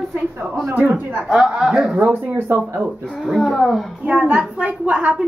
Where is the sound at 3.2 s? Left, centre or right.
Centre.